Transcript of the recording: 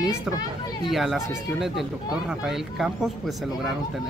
Ministro y a las gestiones del doctor Rafael Campos, pues se lograron tener.